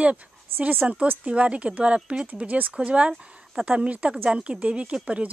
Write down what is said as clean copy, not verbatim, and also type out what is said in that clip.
श्री संतोष तिवारी के द्वारा पीड़ित ब्रजेश खोजवार तथा मृतक जानकी देवी के परिजनों।